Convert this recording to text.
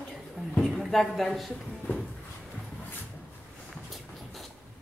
Так, дальше.